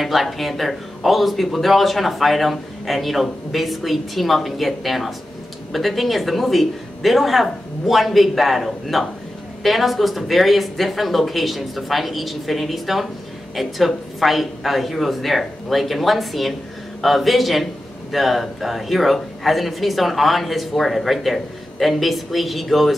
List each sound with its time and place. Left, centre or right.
0.0 s speech: centre